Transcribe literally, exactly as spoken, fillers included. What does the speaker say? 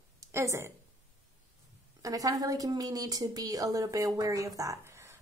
Is it? And I kind of feel like you may need to be a little bit wary of that.